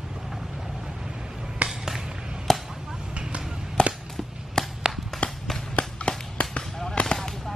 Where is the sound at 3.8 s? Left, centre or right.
Left.